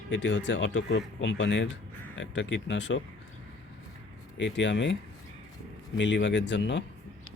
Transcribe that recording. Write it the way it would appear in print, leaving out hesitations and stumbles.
এটি হচ্ছে অটোক্রপ কোম্পানির একটা কীটনাশক। এটি আমি মিলিবাগের জন্য।